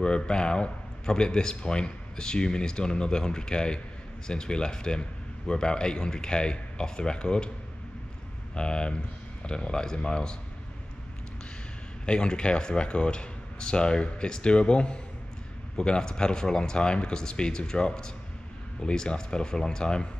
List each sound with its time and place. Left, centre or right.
0.0 s speech: centre
8.5 s speech: centre
12.1 s speech: centre